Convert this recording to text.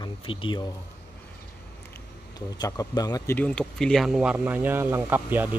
Video. Tuh cakep banget. Jadi untuk pilihan warnanya lengkap ya di